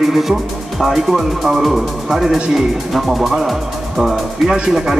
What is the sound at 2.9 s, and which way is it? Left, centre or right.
Speech, centre.